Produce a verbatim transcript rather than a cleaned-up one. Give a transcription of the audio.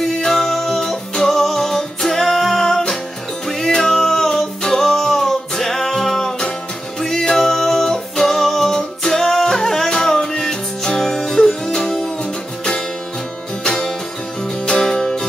We all fall down, we all fall down, we all fall down, it's true.